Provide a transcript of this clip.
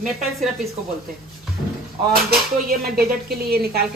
Maple syrup इसको बोलते हैं। और दोस्तों ये मैं डेजर्ट के लिए निकाल के।